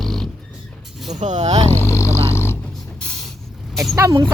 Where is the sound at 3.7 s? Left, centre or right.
Centre.